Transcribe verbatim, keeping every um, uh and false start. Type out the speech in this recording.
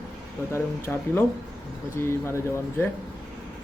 તો અત્યારે હું ચા પી લઉં, પછી મારે જવાનું છે.